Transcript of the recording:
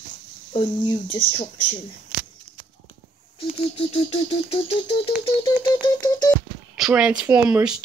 A new destruction. Transformers.